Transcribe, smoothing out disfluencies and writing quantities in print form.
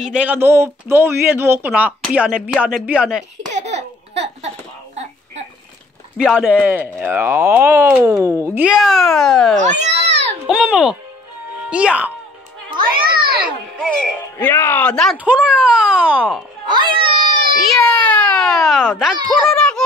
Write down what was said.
내가 너 위에 누웠구나. 미안해, 미안해, 미안해. 미안해. 어우, 예. 어머머. 이야. 야, 난 토로야. 이야, 난 토로라고.